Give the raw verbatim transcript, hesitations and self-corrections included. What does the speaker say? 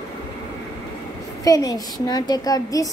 Finish. Now take out this.